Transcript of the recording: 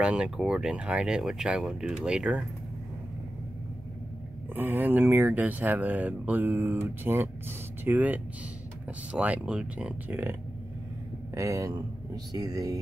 Run the cord and hide it, which I will do later. And the mirror does have a blue tint to it, a slight blue tint to it. And you see the